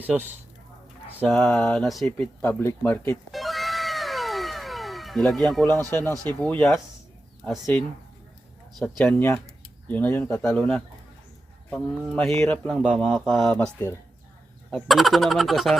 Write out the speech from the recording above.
Pesos sa Nasipit Public Market. Nilagyan ko lang siya ng sibuyas, asin, sa tiyan niya. Yun na yun, katalo na. Pang mahirap lang ba, mga ka-master. At dito naman kasama